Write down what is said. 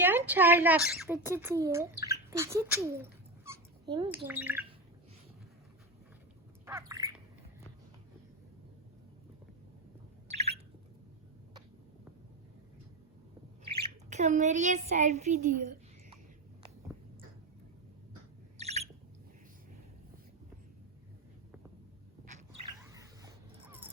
Çaylak. Peçeteye. Peçeteye. Yemeyeceğim. Kameraya selfie diyor.